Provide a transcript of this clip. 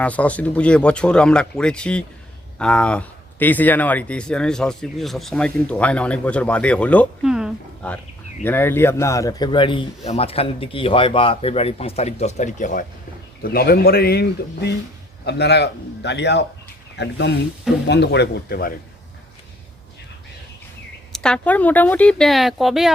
সরস্বতী পুজো এবছর আমরা করেছি 23শে জানুয়ারি। 23শে জানুয়ারি সরস্বতী পুজো সবসময় কিন্তু হয় না, অনেক বছর বাদে হলো। আর জেনারেলি আপনার ফেব্রুয়ারি মাঝখানের দিকেই হয় বা ফেব্রুয়ারি 5 তারিখ 10 তারিখে হয়। তো নভেম্বরের এন্ড অবধি আপনারা ডালিয়া একদম চোখ বন্ধ করে করতে পারেন। তারপর মোটামুটি কবে?